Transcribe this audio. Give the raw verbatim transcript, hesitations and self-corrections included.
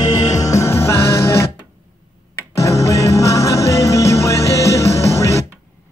Find out where my baby went. Bring.